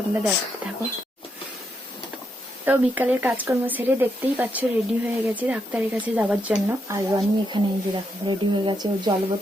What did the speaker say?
তোমরা দেখতে থাকো। তো বিকালের কাজকর্ম সেরে দেখতেই পাচ্ছ রেডি হয়ে গেছি ডাক্তারের কাছে যাওয়ার জন্য। আর রনি এখানে এই যে দেখো রেডি হয়ে গেছে, ও জল।